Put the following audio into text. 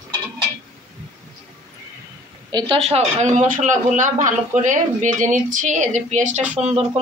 এটা সব আমি মশলাগুলা ভালো করে ভেজে নিচ্ছি। এই যে পেঁয়াজটা সুন্দর।